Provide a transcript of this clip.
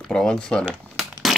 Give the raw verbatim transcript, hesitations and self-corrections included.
Провансаля.